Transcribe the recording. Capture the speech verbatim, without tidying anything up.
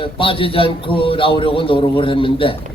빠지지 않고 나오려고 노력을 했는데.